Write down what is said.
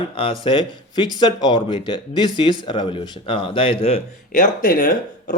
As a fixed orbit. This is revolution. അതായത് എർത്തിന്